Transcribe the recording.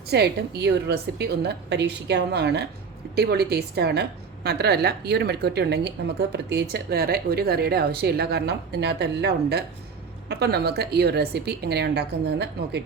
തീർച്ചയായിട്ടും ഈ ഒരു റെസിപ്പി ഒന്ന് പരീക്ഷിക്കാവുന്നതാണ്. അടിപൊളി ടേസ്റ്റാണ്. മാത്രമല്ല ഈ ഒരു മെഴുക്കുപുരട്ടി ഉണ്ടെങ്കിൽ നമുക്ക് പ്രത്യേകിച്ച് വേറെ ഒരു കറിയുടെ ആവശ്യമില്ല, കാരണം ഇതിനകത്തെല്ലാം ഉണ്ട്. അപ്പം നമുക്ക് ഈ ഒരു റെസിപ്പി എങ്ങനെയാണ് ഉണ്ടാക്കുന്നതെന്ന് നോക്കിയിട്ട്.